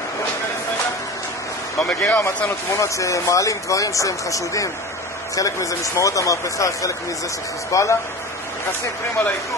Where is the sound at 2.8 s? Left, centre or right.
Left.